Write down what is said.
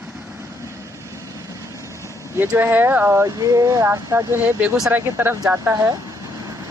ये जो है ये रास्ता जो है बेगूसराय की तरफ जाता है।